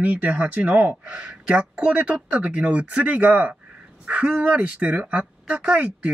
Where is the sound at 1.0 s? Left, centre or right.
Right.